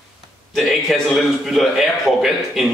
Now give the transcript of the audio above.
The egg has a little bit of air pocket in